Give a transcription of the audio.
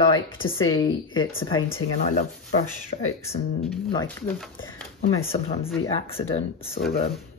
Like to see it's a painting, and I love brush strokes and like almost sometimes the accidents or the